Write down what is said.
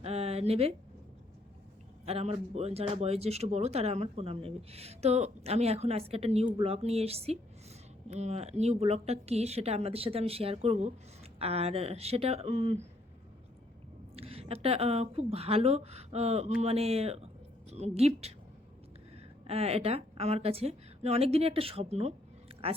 নেবে, আর আমার যারা বয়োজ্যেষ্ঠ বড় তারা আমার প্রণাম নেবে। তো আমি এখন আজকে একটা নিউ ব্লগ নিয়ে এসেছি। নিউ ব্লগটা কী সেটা আপনাদের সাথে আমি শেয়ার করব। আর সেটা একটা খুব ভালো মানে গিফট এটা আমার কাছে, মানে অনেক দিনের একটা স্বপ্ন।